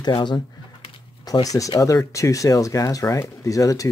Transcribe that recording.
Plus this other two sales guys, right? These other two.